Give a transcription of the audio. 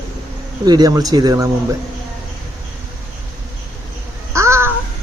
Video നമ്മൾ ചെയ്ത് കാണാൻ മുമ്പേ.